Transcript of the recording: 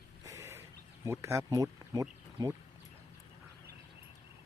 มุดครับ มุด มุด มุด